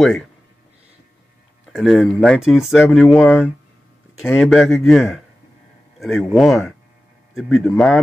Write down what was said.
And then 1971, they came back again, and they won. They beat the Miami.